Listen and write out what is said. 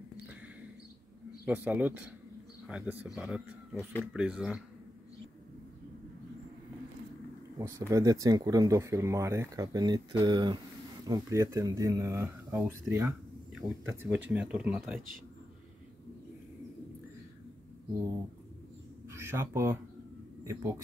Vă salut! Haideți să vă arăt o surpriză. O să vedeți în curând o filmare că a venit un prieten din Austria. Ia uitați-vă ce mi-a turnat aici. Cu șapă epoxi.